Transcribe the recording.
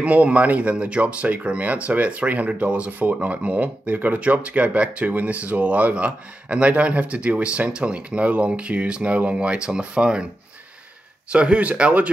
More money than the JobSeeker amount, so about $300 a fortnight more. They've got a job to go back to when this is all over, and they don't have to deal with Centrelink. No long queues, no long waits on the phone. So who's eligible?